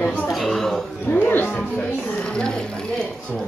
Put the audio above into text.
うん。